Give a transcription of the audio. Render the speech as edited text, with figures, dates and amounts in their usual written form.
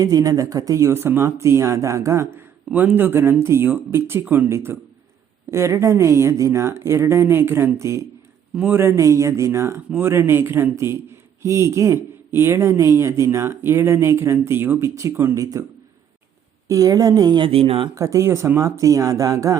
ದಿನದ ಕಥೆಯು ಸಮಾಪ್ತಿಯಾದಾಗ ಒಂದು ಗ್ರಂಥಿಯು ಬಿಚ್ಚಿಕೊಂಡಿತು. ಎರಡನೆಯ ದಿನ ಎರಡನೇ ಗ್ರಂಥಿ, ಮೂರನೆಯ ದಿನ ಮೂರನೇ ಗ್ರಂಥಿ, ಹೀಗೆ ಏಳನೆಯ ದಿನ ಏಳನೇ ಗ್ರಂಥಿಯು ಬಿಚ್ಚಿಕೊಂಡಿತು. ಏಳನೆಯ ದಿನ ಕಥೆಯು ಸಮಾಪ್ತಿಯಾದಾಗ.